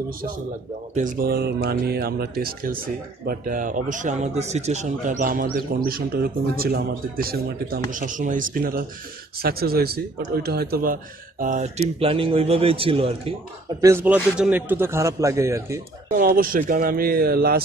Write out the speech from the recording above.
বিশ্বাসই লাগবে। আমার পেস বোলার না নিয়ে আমরা টেস্ট খেলছি, বাট অবশ্যই আমাদের সিচুয়েশনটা বা আমাদের কন্ডিশনটা ওরকমই ছিল। আমাদের দেশের মাটিতে আমরা সবসময় স্পিনাররা সাকসেস হয়েছি, বাট ওইটা হয়তো বা টিম প্ল্যানিং ওইভাবেই ছিল আর কি। আর পেস বোলারদের জন্য একটু তো খারাপ লাগে আর কি অবশ্যই, কারণ আমি লাস্ট।